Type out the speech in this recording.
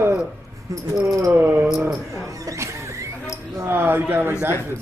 Oh, you gotta make that.